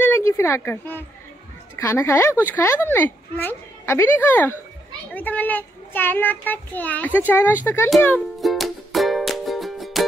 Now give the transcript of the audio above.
लगी फिर आकर? खाना खाया? कुछ खाया तुमने? नहीं। अभी नहीं खाया? अभी तो मैंने चाय नाश्ता किया है। अच्छा, चाय नाश्ता कर लिया।